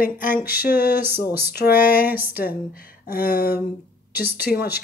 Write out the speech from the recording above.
Anxious or stressed and just too much.